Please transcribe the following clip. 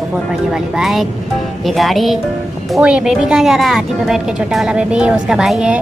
4 पर ये वाली बाइक, ये गाड़ी। ओ ये बेबी कहाँ जा रहा है हाथी पे बैठ के, छोटा वाला बेबी, उसका भाई है।